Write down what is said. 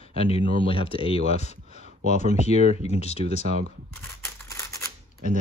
And you normally have to AUF. While from here, you can just do this alg. And